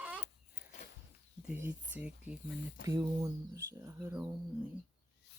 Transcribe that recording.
Дивіться, який в мене піон вже огромний.